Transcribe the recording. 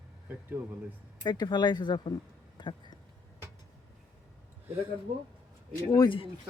কাটতেও ভালো হয়েছে। কেটে ফেলাইছো যখন, থাক। এটা কাটবো। ওই যে।